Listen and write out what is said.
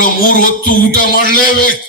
ಮೂರು ಹೊತ್ತು ಊಟ ಮಾಡಲೇಬೇಕು.